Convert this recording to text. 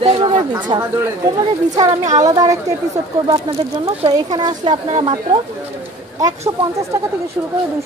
কোমরের বিছার আমি আলাদা আরেকটা এপিসোড করবো আপনাদের জন্য। তো এখানে আসলে আপনারা মাত্র 150 টাকা থেকে শুরু করে 200।